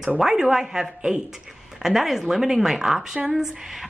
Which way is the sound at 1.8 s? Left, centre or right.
Centre.